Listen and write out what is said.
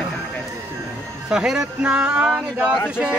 సహిరత్నాని దాసుషే.